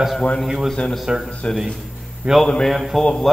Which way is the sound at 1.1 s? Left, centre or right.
Centre.